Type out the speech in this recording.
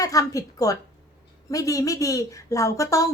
ทำผิดกฎ ไม่ดีไม่ดี เราก็ต้อง